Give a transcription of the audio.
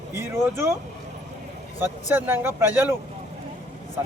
ఈరోజు స్వచ్ఛందంగా ప్రజలు.